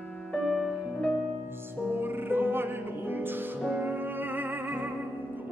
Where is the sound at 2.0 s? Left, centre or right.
Right.